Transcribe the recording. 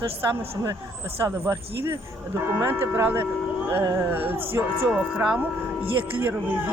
Те ж саме, що ми писали в архіві, документи брали цього храму, є кліровий.